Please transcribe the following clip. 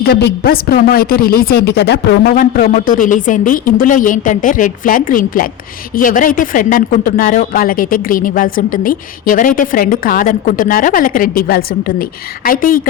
ఇక big boss promo అయితే release అయింది కదా. Promo 1, promo 2 release అయింది. ఇందులో ఏంటంటే red flag, green flag. ఎవరైతే ఫ్రెండ్ అనుకుంటున్నారో వాళ్ళకైతే గ్రీన్ ఇవ్వాల్సి ఉంటుంది. ఎవరైతే ఫ్రెండ్ కాదనుకుంటున్నారో వాళ్ళకి రెడ్ ఇవ్వాల్సి ఉంటుంది. అయితే ఇక్కడ